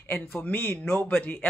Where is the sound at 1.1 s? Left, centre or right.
Left.